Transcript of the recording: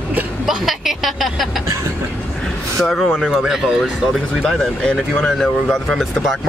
Bye. So everyone wondering why we have followers, it's all because we buy them. And if you want to know where we buy them from, it's the black market.